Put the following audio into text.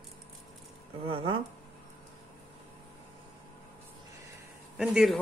Voilà، ندير.